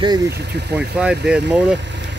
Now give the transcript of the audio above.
Okay, these are 2.5, bad motor.